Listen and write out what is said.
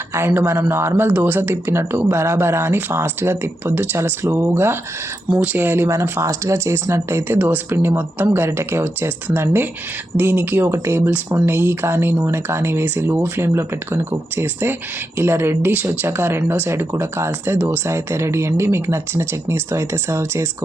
And మనం normal dosa తిప్పినట్టు బరాబరా అని ఫాస్ట్గా తిప్పొద్దు, చాలా స్లోగా మూవ్ చేయాలి. మనం ఫాస్ట్గా చేసినట్టయితే దోశ పిండి మొత్తం గరిటకే వచ్చేస్తుందండి. దీనికి ఒక టేబుల్ స్పూన్ నెయ్యి కానీ నూనె కానీ వేసి లో ఫ్లేమ్లో పెట్టుకొని కుక్ చేస్తే ఇలా రెడ్డిష్ వచ్చాక రెండో సైడ్ కూడా కాల్స్తే దోశ అయితే రెడీ అండి. మీకు నచ్చిన చట్నీస్తో అయితే సర్వ్ చేసుకో.